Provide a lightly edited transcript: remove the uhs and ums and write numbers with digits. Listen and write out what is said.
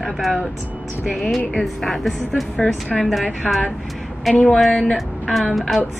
About today is that this is the first time that I've had anyone out.